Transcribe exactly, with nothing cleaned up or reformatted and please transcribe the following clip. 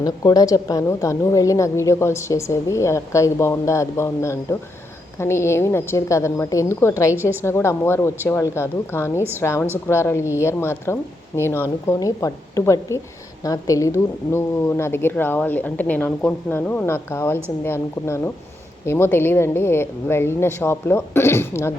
తనకు కూడా చెప్పాను, తను వెళ్ళి నాకు వీడియో కాల్స్ చేసేది, అక్క ఇది బాగుందా అది బాగుందా అంటూ. కానీ ఏమీ నచ్చేది కాదనమాట. ఎందుకో ట్రై చేసినా కూడా అమ్మవారు వచ్చేవాళ్ళు కాదు. కానీ శ్రావణ శుక్రవారాలు ఈ ఇయర్ మాత్రం నేను అనుకొని పట్టుబట్టి, నాకు తెలీదు నువ్వు నా దగ్గర రావాలి అంటే నేను అనుకుంటున్నాను, నాకు కావాల్సిందే అనుకున్నాను, ఏమో తెలియదండి, వెళ్ళిన షాప్లో నాకు.